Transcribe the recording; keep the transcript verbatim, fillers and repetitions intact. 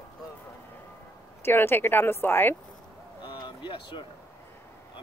Do you want to take her down the slide? Um, yeah, sure.